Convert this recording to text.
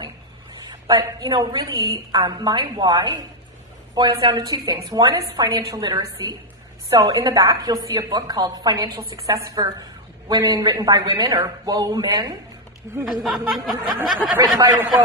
But, you know, really, my why boils down to two things. One is financial literacy. So in the back, you'll see a book called Financial Success for Women Written by Women, or WoMen, written by